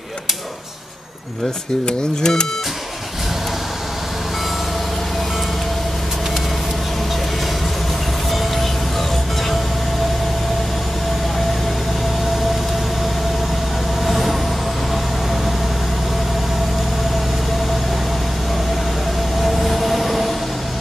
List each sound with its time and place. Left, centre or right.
1.9 s speech: centre
14.0 s vehicle: centre
19.4 s vehicle: centre